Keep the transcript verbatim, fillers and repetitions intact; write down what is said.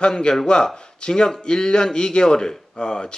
결과 징역 일 년 이 개월을 어,